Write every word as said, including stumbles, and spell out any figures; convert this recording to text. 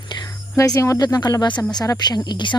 Guys, yung udlot ng kalabasa, masarap siyang igisa.